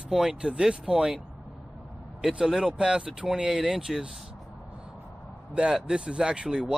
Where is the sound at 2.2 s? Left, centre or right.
Centre.